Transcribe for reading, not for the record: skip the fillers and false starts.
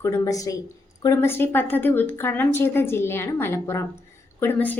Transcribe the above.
കുടുംബശ്രീ. കുടുംബശ്രീ പദ്ധതി ഉദ്ഘാടനം ചെയ്ത ജില്ലയാണ് മലപ്പുറം. കുടുംബശ്രീ.